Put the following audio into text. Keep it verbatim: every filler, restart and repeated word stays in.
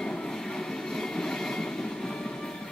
(no speech)